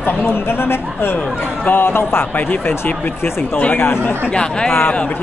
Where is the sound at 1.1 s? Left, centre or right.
Left.